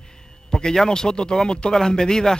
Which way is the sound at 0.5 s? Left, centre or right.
Left.